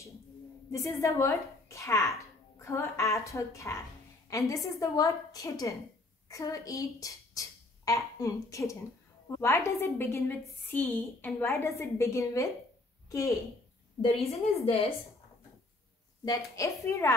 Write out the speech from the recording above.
This is the word cat, K-A-T, cat. And this is the word kitten, K-E-T-T-E-N, kitten. Why does it begin with C and why does it begin with K? The reason is this, that if we